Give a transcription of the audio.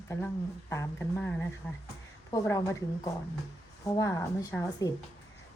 กำลังตามกันมานะคะ พวกเรามาถึงก่อน เพราะว่าเมื่อเช้าเสร็จ